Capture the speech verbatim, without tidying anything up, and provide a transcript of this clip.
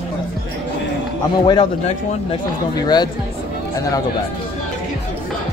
I'm gonna wait out the next one. Next one's gonna be red, and then I'll go back.